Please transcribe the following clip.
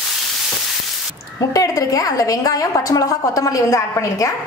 முட்டை எடுத்திருக்கேன். அதில் வெங்காயம், பச்சை மிளகா, கொத்தமல்லி வந்து ஆட் பண்ணியிருக்கேன்.